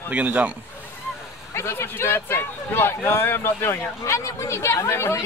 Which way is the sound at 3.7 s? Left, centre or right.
Left.